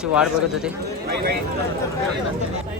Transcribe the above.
वाट बघत होते.